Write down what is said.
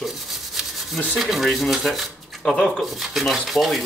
And the second reason is that although I've got the nice boli